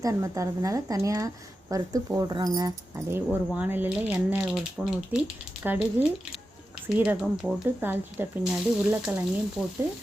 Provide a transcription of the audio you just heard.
தன்மை தரதுனால தனியாக வறுத்து போடுறோங்க. அதே ஒரு வாணலியில் எண்ணெய் ஒரு ஸ்பூன் ஊற்றி கடுகு சீரகம் போட்டு தாளிச்சிட்ட பின்னாடி உருளைக்கிழங்கையும் போட்டு.